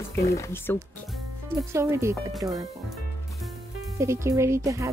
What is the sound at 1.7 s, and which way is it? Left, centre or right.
Speech, centre.